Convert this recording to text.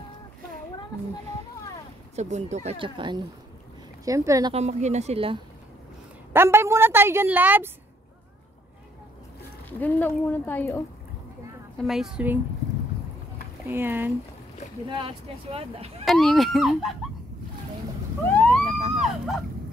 Sa bundok at saka ano. Siyempre, nakamakina sila. Tambay muna tayo dyan, Labs! Doon na muna tayo, oh. Sa may swing. Ayan. Ano?